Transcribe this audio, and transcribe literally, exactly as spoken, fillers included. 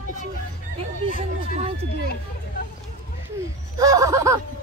It's, Eh, ubisan mo. It's mine to give.